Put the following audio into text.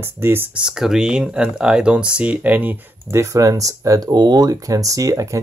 this screen, and I don't see any difference at all. You can see I can